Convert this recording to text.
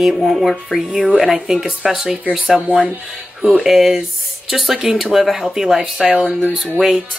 It won't work for you, and I think especially if you're someone who is just looking to live a healthy lifestyle and lose weight.